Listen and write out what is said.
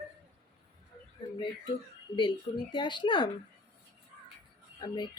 আমরা একটু বেলকনিতে আসলাম, আমরা একটু।